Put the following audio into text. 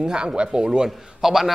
Hãng của Apple luôn. Hoặc bạn nào.